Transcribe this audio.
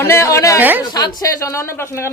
হ্যাঁ? সাত শেষ, অন্য প্রশ্ন।